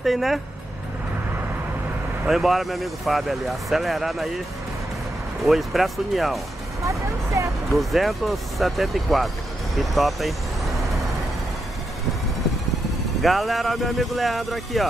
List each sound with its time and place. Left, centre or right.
0.0 s speech: centre
2.2 s speech: centre
5.4 s speech: centre
7.4 s speech: right
7.7 s speech: centre
13.2 s speech: centre